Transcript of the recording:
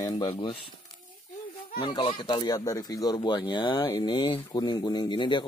Lumayan bagus. Cuman kalau kita lihat dari vigor buahnya, ini kuning-kuning gini dia.